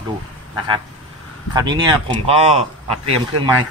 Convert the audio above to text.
ดูนะครับ คราวนี้เนี่ยผมก็เตรียมเครื่องไม้